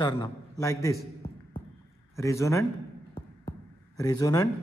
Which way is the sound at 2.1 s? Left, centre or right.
Centre.